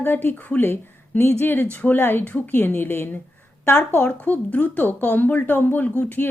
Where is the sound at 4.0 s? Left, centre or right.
Left.